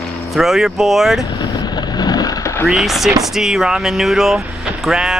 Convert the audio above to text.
Throw your board, 360 ramen noodle, grab.